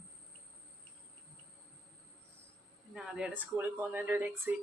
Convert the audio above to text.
പിന്നെ ആദ്യമായിട്ട് സ്കൂളിൽ പോകുന്നതിന്റെ ഒരു.